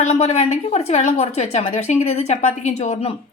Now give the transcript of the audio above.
വെള്ളം പോലെ വേണ്ടെങ്കിൽ കുറച്ച് വെള്ളം കുറച്ച് വെച്ചാൽ മതി. പക്ഷേ എങ്കിൽ ഇത് ചപ്പാത്തിക്കും ചോറിനും